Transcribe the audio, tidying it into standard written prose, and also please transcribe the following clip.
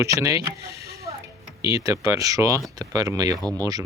Закручений. І тепер що? Тепер ми його можемо.